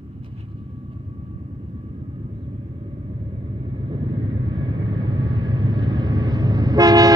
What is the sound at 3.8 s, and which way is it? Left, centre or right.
Vehicle, right.